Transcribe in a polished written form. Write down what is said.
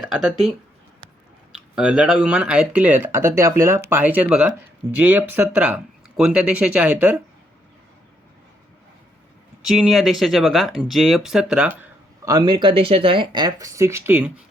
आता ती लढाऊ विमान आयात केले आहेत. आता ते आपल्याला पाहायचे आहेत बघा. JF-17 कोणत्या देशाचे आहे? तर चीन या देशाचे बघा JF-17. America देशाचा आहे F-16.